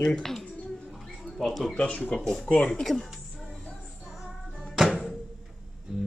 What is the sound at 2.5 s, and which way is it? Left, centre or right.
Speech, left.